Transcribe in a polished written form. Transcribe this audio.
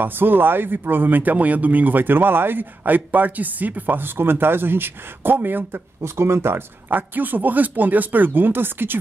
Faço live, provavelmente amanhã, domingo, vai ter uma live. Aí participe, faça os comentários, a gente comenta os comentários. Aqui eu só vou responder as perguntas que tiver.